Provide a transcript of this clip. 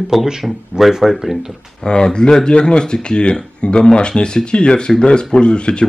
Получим Wi-Fi принтер. Для диагностики домашней сети я всегда использую сетевой.